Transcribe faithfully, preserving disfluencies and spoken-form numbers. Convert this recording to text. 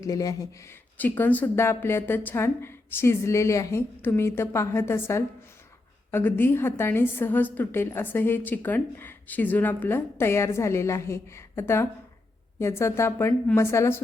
घेतलेले आहे. चिकनसुद्धा आपले आता छान शिजलेले आहे. तुम्ही इथं पाहत असाल, अगदी हाताने सहज तुटेल असं हे चिकन शिजून आपलं तयार झालेलं आहे. आता याचा आता आपण मसाला.